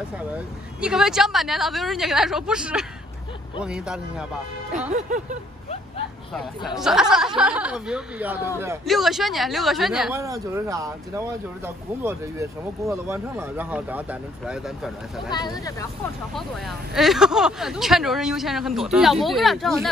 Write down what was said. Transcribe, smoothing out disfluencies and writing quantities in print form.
下边。你可别讲半天，到最后人家跟咱说不是。我给你打听一下吧。算了算了算了算了，没有必要，对不对？留个悬念，留个悬念。今天晚上就是啥？今天晚上就是在工作之余，什么工作都完成了，然后这样单独出来，咱转转散散心。这边豪车好多呀！哎呦，泉州人有钱人很多的。要不我给这找。